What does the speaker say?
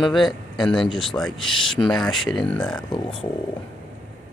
Of it, and then just like smash it in that little hole.